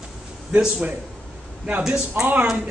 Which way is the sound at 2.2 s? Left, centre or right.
Right.